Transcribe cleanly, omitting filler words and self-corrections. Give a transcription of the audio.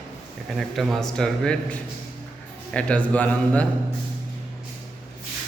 এখানে একটা master bed, attach বারান্দা।